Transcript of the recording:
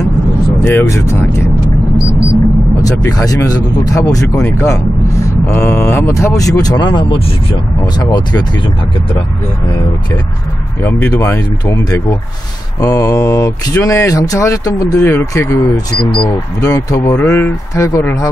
예, 여기서 유턴할게요. 어차피 가시면서도 또 타보실 거니까 한번 타보시고 전화는 한번 주십시오. 차가 어떻게 어떻게 좀 바뀌었더라. 예. 예, 이렇게 연비도 많이 좀 도움되고, 기존에 장착하셨던 분들이 이렇게 그 지금 뭐 무동력 터보를 탈거를 하고.